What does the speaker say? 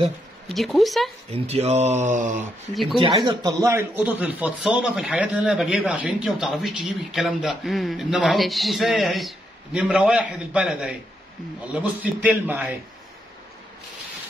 دي كوسة. انت انت دي كوسة. عايزه تطلعي القطط الفطسانه في الحاجات اللي أنا بجيبها عشان انت ما بتعرفيش تجيبي الكلام ده. إنما اهو معلش، الكوسه اهي نمره واحد البلد اهي. والله بصي بتلمع اهي.